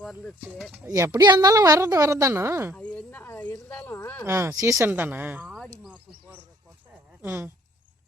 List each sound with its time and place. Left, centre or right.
1.1 s a woman's voice: right
2.7 s a sound: centre
3.2 s snake: left
3.7 s speech: left
4.3 s speech: right
4.9 s speech: right
7.2 s speech: right